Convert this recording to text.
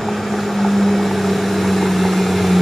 (no speech)